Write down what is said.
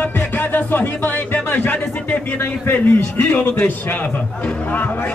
Pegada, só rima ainda é manjada e se termina infeliz. E eu não deixava.